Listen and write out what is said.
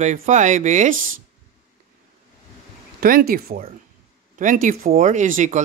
By 5 is 24. 24 is equal